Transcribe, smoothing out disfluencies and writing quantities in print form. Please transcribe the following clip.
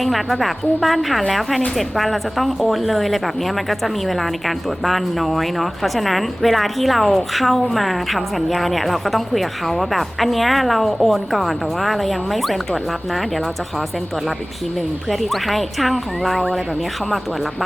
งรัดว่าแบบกู้บ้านผ่านแล้วภายใน 7 วันเราจะต้องโอนเลยอะไรแบบเนี้ยมันก็จะมีเวลาในการตรวจบ้านน้อยเนาะเพราะฉะนั้นเวลาที่เราเข้ามาทำสัญญาเนี่ยเราก็ต้องคุยกับเขาว่าแบบอันเนี้ยเราโอนก่อนแต่ว่าเรายังไม่เซ็นตรวจรับนะ เดี๋ยวเราจะขอเซ็นตรวจรับอีกทีหนึ่งเพื่อที่จะให้ช่างของเราอะไรแบบเนี้ยเข้ามาตรวจรับ